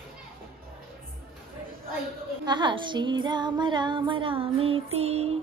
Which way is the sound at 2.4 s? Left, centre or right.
Centre.